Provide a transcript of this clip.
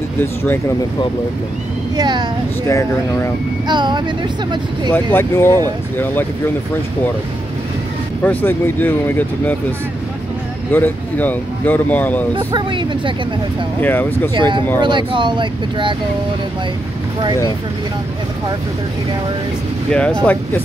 Just drinking them in public and staggering around. Oh, I mean, there's so much to take in. Like New Orleans, you know, like if you're in the French Quarter. First thing we do when we get to Memphis, go to Marlowe's. Before we even check in the hotel. Yeah, we just go straight to Marlowe's. We're like all like bedraggled and like grimy from being in the car for 13 hours. Yeah, it's like